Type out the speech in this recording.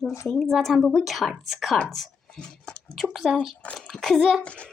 Değil. Zaten bu bir kart. Kart. Çok güzel. Kızı.